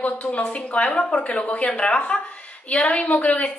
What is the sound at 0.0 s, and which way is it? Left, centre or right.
A woman's voice, left.